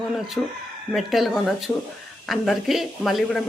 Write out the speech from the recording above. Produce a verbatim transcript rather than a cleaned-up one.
కొనొచ్చు, మెట్టెలు కొనొచ్చు. అందరికీ మళ్ళీ కూడా.